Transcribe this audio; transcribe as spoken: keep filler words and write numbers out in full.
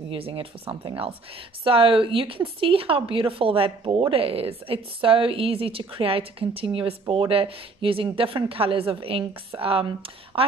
Using it for something else. So you can see how beautiful that border is. It's so easy to create a continuous border using different colors of inks. Um, I